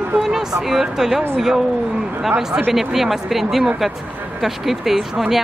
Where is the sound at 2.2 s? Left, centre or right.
Centre.